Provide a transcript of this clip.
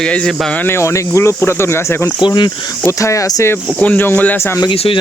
Guys, বাগানে অনেকগুলো পুরাতন গাছ, এখন কোথায় আছে, কোন জঙ্গলে আছে আমরা কিছুই।